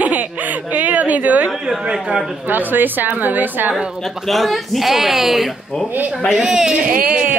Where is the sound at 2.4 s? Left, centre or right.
Right.